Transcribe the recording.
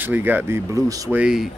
Actually got the blue suede.